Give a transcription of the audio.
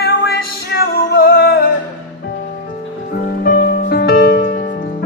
Wish you would.